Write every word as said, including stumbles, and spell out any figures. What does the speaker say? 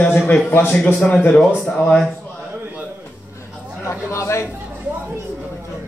Řekli, flašek dostanete dost, ale... Tak to má být.